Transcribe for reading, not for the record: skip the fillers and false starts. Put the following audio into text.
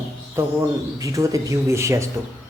তখন ভিডিওতে ভিউ বেশি আসতো।